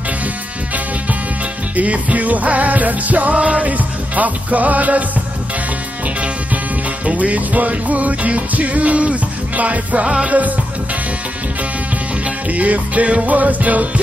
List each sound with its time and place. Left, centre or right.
1.8 s music: right
3.3 s music: right
3.7 s music: right
7.1 s music: right
12.4 s music: right